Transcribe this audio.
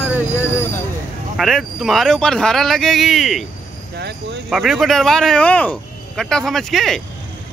अरे तुम्हारे ऊपर धारा लगेगी, पब्लिक को डरवा रहे हो कट्टा समझ के।